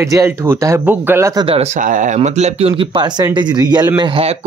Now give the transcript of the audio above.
Result होता है वो गलत दर्शाया है, मतलब कि उनकी परसेंटेज रियल में है।